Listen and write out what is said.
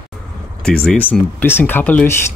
Die See ist ein bisschen kappelig.